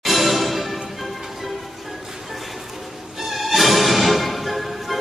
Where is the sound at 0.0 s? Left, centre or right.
Centre.